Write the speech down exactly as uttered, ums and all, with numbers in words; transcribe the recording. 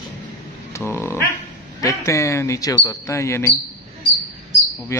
तो देखते हैं नीचे उतरता है या नहीं। वो भी।